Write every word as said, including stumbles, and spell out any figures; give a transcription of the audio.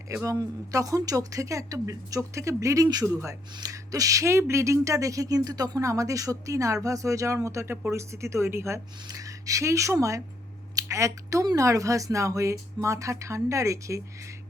এবং তখন চোখ থেকে একটা চোখ থেকে ব্লিডিং শুরু হয়। তো সেই ব্লিডিংটা দেখে কিন্তু তখন আমাদের সত্যিই নার্ভাস হয়ে যাওয়ার মতো একটা পরিস্থিতি তৈরি হয়। সেই সময় একদম নার্ভাস না হয়ে মাথা ঠান্ডা রেখে।